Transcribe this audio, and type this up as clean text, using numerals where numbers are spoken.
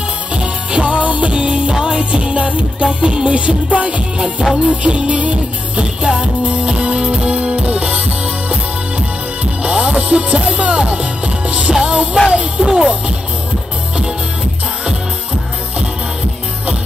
ขอมือน้อยเท่านั้นก็กุมมือฉันไว้ผ่านพ้นคืนนี้ด้วยกัน เอาสุดท้ายมา ชาวไม่กลัว